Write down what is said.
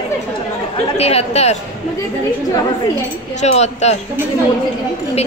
73, 74।